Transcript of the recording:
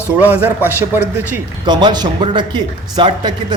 16,500 पर्यंतची कमाल 100%, 60%.